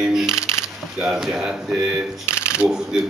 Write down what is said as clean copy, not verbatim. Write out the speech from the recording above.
در جهت گفت.